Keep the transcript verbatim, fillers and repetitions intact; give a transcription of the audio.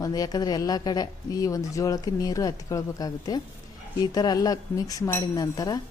ಒಂದು, ಯಾಕಂದರೆ ಎಲ್ಲ ಕಡೆ ಈ ಒಂದು ಜೋಳಕ್ಕೆ ನೀರು ಹತ್ಕೊಳ್ಬೇಕಾಗುತ್ತೆ. ಈ ಥರ ಎಲ್ಲ ಮಿಕ್ಸ್ ಮಾಡಿದ ನಂತರ.